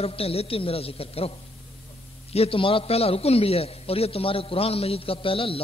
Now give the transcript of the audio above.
करवटें लेते मेरा जिक्र करो। ये तुम्हारा पहला रुकन भी है और ये तुम्हारे कुरान मजीद का पहला।